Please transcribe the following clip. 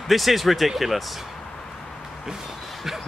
This is ridiculous.